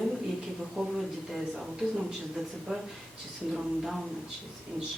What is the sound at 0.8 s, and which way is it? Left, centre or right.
Speech, right.